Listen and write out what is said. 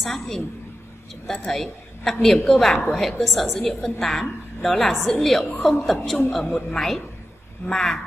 Sát hình, chúng ta thấy đặc điểm cơ bản của hệ cơ sở dữ liệu phân tán đó là dữ liệu không tập trung ở một máy mà.